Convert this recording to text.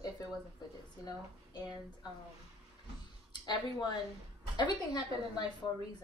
If it wasn't for this, you know? And everything happened in life for a reason.